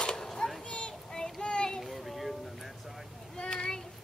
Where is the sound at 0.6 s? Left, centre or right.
Left.